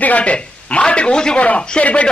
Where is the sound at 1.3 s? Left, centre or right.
Left.